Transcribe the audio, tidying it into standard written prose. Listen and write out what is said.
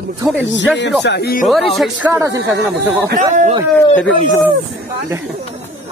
ओरै सेक्सखा आदा जेनखा जोंना मोखाङाव।